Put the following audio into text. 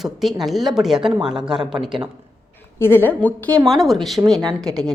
சுற்றி நல்லபடியாக நம்ம அலங்காரம் பண்ணிக்கணும். இதில் முக்கியமான ஒரு விஷயமே என்னன்னு கேட்டிங்கன்னா,